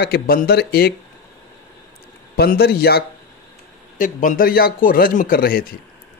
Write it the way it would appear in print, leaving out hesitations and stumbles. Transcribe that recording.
कि बंदर एक बंदरिया को रज्म कर रहे थे।